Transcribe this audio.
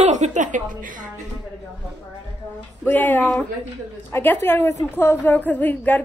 What the heck? But yeah, y'all. I guess we gotta wear some clothes though, because we gotta.